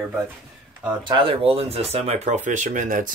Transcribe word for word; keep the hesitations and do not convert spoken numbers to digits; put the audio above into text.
But uh, Tyler Wolden's a semi-pro fisherman that's